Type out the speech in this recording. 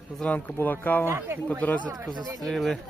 Зранку була кава і по дорозі тако зустріли.